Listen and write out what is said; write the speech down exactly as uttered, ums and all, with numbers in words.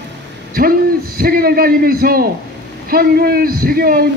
전 세계를 다니면서 한글 세계화.